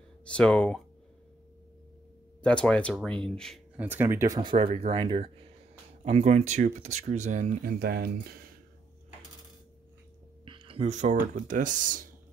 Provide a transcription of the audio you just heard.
So that's why it's a range, and it's going to be different for every grinder. I'm going to put the screws in and then move forward with this.